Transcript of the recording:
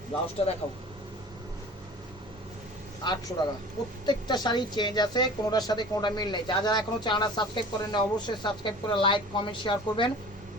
ব্লাউজটা দেখাও। 800 টাকা। প্রত্যেকটা শাড়ি চেঞ্জ আছে, কোনোটার সাথে কোনোটা মিল নেই। যারা যারা এখনো চ্যানেলটা সাবস্ক্রাইব করেন না, অবশ্যই সাবস্ক্রাইব করে like, comment, share করবেন।